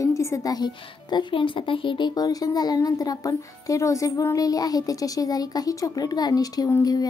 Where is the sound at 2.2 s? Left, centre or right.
Left.